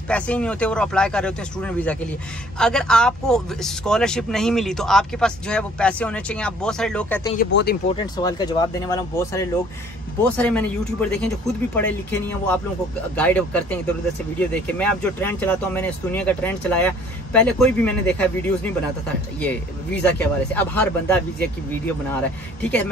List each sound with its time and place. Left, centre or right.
0.1 s speech: centre
7.3 s speech: left
7.9 s speech: centre
19.4 s speech: centre
22.6 s speech: centre